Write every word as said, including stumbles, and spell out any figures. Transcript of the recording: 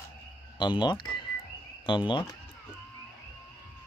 Unlock, unlock.